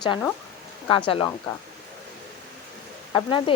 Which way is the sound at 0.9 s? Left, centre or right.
Left.